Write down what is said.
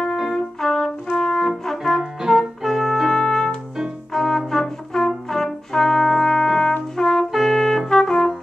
(no speech)